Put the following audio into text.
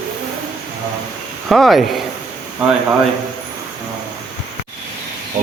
Hi. Hi, hi.